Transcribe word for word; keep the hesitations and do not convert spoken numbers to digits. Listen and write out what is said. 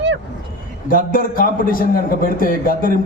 Gaddar competition కనుక పెడితే గద్దర్.